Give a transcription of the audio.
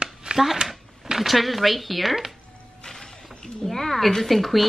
The charger's right here? Yeah. Is this in Queens?